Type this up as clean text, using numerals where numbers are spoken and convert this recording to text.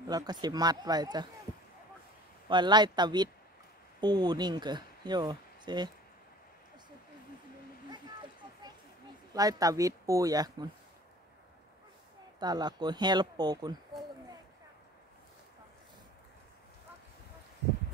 แล้วก็สิมัดไว้จ้ะ Vai laittaa viit puu niinkö? Joo, se. Laittaa viit puu ja kun tällä kun helppoa kun.